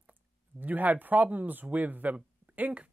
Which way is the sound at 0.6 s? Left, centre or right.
Right.